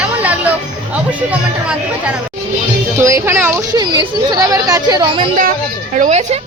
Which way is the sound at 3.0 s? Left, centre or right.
Centre.